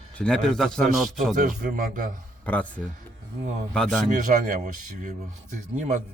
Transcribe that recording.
Czyli najpierw zaczynamy od przodu. To też wymaga pracy, no, badań. Przymierzania właściwie, bo nie ma.